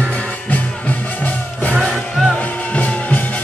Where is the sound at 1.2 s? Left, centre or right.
Left.